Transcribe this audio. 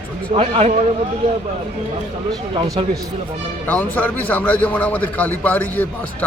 Town service. Town service আমরা যেমন আমাদের কালীপাহাড়ি যে বাস।